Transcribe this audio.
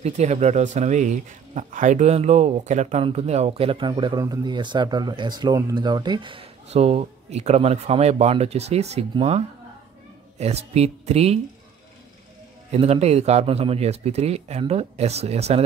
sp3 hybrid orbitals అనేవి హైడ్రోజన్లో ఒక electron ఉంటుంది, ఆ ఒక ఎలక్ట్రాన్ కూడా ఎక్కడ ఉంటుంది? ఎస్ ఆర్బిటాల్ ఎస్లో ఉంటుంది. కాబట్టి సో ఇక్కడ మనకి ఫామ్ అయ్యే బాండ్ వచ్చేసి సిగ్మా sp3, ఎందుకంటే ఇది కార్బన్ సంబంధించి sp3 and S అనేది.